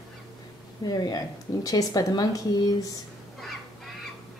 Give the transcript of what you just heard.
There we are, being chased by the monkeys.